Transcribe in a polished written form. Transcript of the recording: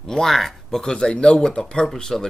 Why? Because they know what the purpose of the